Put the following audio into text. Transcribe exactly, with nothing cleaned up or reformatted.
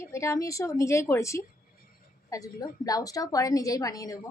এটা আমি এসব নিজেই করেছি কাজগুলো, ব্লাউজটাও পরে নিজেই বানিয়ে নেবো।